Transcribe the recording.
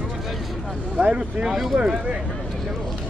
Vai no Silvio, viu, mano?